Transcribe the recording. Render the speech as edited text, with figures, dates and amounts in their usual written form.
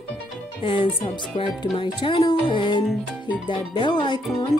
And subscribe to my channel and hit that bell icon.